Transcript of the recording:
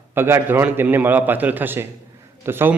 પગાર ધોરણ તેમને મળવાપાત્ર થશે. તો સૌ.